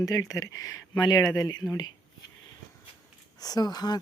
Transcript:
ಅಂತ ಹೇಳ್ತಾರೆ ಮಲಯಾಳದಲ್ಲಿ ನೋಡಿ. ಸೊ.